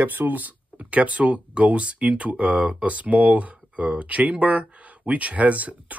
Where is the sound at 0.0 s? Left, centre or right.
Right.